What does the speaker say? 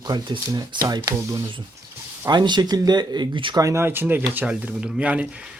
Kalitesine sahip olduğunuzun. Aynı şekilde güç kaynağı için de geçerlidir bu durum. Yani